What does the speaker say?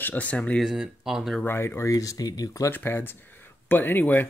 Assembly isn't on their right, or you just need new clutch pads. But anyway,